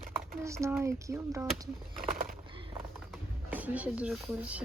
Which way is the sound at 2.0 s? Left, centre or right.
Right.